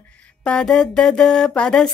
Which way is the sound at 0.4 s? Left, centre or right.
Centre.